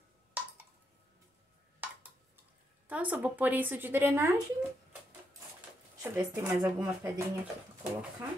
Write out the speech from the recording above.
Então, eu só vou pôr isso de drenagem. Deixa eu ver se tem mais alguma pedrinha aqui pra colocar.